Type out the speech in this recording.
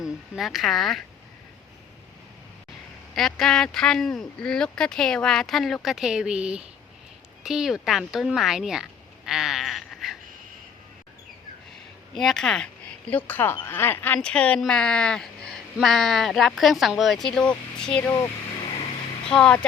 นะคะ แล้วก็ท่านลุกเทวาท่านลุกเทวี ที่อยู่ตามต้นไม้เนี่ย เนี่ยค่ะ ลูกขออัญเชิญ มารับเครื่องสังเวยที่ลูก พอจะ